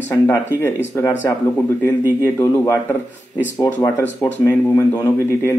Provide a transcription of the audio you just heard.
संडा, ठीक है। इस प्रकार से आप लोग को डिटेल दी गई है। Dollu water sports men women दोनों की डिटेल।